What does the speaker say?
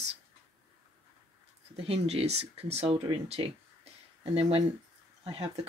For the hinges can solder into, and then when I have the